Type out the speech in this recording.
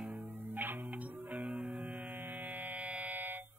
(no speech)